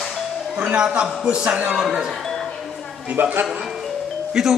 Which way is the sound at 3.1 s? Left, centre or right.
Right.